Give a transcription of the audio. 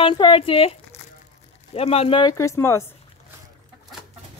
On party. Yeah, man, Merry Christmas.